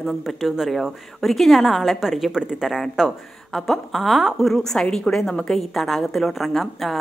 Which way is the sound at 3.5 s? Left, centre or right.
Centre.